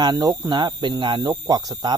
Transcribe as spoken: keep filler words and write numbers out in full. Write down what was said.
งานนกนะ เป็นงานนกกวักสตาฟ